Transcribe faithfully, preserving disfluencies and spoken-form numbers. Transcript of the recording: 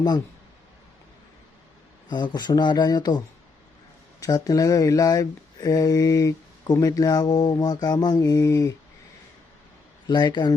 Amang. Uh, kursunada nyo to. Chat nila kayo, i-live, eh, i-comment lang ako mga kamang, i-like and